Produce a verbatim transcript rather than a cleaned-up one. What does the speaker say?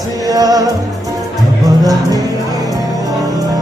Amada mia.